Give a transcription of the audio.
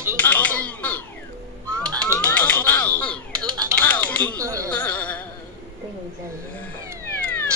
Tengo.